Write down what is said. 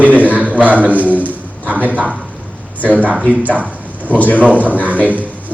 นิดนึงนะฮะว่ามันทำให้ตับ เซลล์ตับที่จับพวกเชื้อโรคทำงานได้